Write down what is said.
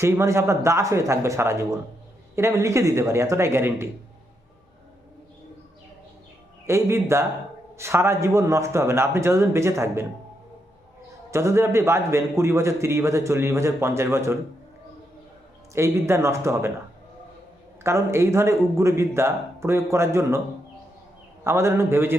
সেই মানুষ আপনার দাস হয়ে থাকবে সারা জীবন। এটা আমি লিখে দিতে পারি, এতটাই গ্যারেন্টি। এই বিদ্যা সারা জীবন নষ্ট হবে না। আপনি যতদিন বেঁচে থাকবেন, যতদিন আপনি বাঁচবেন, 20 বছর, 30 বছর, 40 বছর, 50 বছর, এই বিদ্যা নষ্ট হবে না। কারণ এই ধরনের উগ্র বিদ্যা প্রয়োগ করার জন্য আমাদের অনেক ভেবেচিন্তে।